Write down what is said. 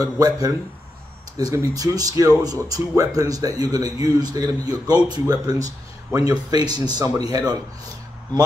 Weapon. There's going to be two skills or two weapons that you're going to use. They're going to be your go-to weapons when you're facing somebody head on.